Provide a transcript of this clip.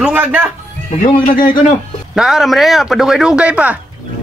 Lungag na. Maglungag na gani ko no. Naara man niya, padugay-dugay pa.